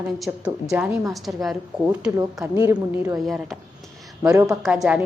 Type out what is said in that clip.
చెప్తూ Johnny master గారు కోర్టులో కన్నీరు మున్నీరు అయ్యారట. మరోపక్క జానీ